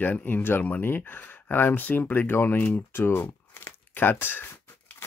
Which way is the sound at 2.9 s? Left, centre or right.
Left.